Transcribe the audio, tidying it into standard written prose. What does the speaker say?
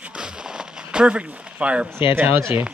Perfect fire. See, I told you.